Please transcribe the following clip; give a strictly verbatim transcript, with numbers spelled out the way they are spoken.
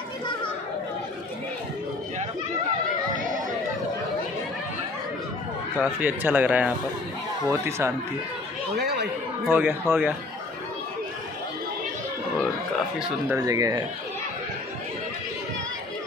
काफ़ी अच्छा लग रहा है यहाँ पर, बहुत ही शांति। हो गया हो गया हो गया। और काफ़ी सुंदर जगह है।